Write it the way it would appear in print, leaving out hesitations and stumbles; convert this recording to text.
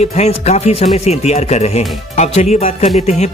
Fans काफी समय से इंतजार कर रहे हैं। अब चलिए बात कर लेते हैं।